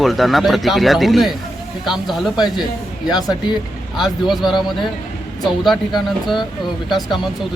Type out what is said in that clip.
बोलताना कुठलंही काम राहू प्रतिक्रिया दिली. नये, हे काम झालं पाहिजे यासाठी आज दिवसभरामध्ये 14 ठिकाणांचं विकास कामांचं.